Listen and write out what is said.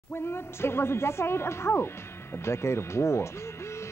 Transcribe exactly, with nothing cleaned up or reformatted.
It was a decade of hope. A decade of war.